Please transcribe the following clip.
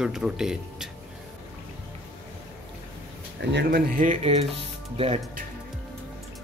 Should rotate. And gentlemen, here is that.